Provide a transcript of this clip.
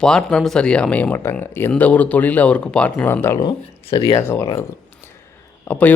பார்ட்னர்னு சரியாக அமைய மாட்டாங்க. எந்த ஒரு தொழில் அவருக்கு பார்ட்னராக இருந்தாலும் சரியாக வராது. அப்போ.